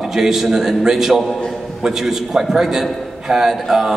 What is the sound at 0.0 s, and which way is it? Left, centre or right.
A man's voice, centre.